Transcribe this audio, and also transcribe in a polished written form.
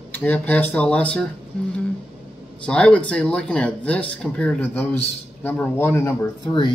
Yeah, pastel lesser. Mm-hmm. So I would say looking at this compared to those number 1 and number 3,